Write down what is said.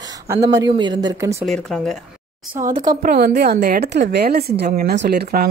அந்த மாதிரியும் இருந்திருக்குன்னு சொல்லியிருக்கிறாங்க. ஸோ அதுக்கப்புறம் வந்து அந்த இடத்துல வேலை செஞ்சவங்க என்ன சொல்லியிருக்கிறாங்க.